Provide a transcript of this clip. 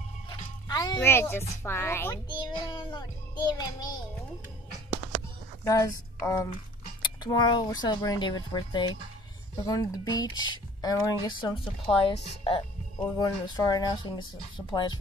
We're just fine. What David mean? Guys, tomorrow we're celebrating David's birthday. We're going to the beach and we're gonna get some supplies. We're going to the store right now so we can get some supplies.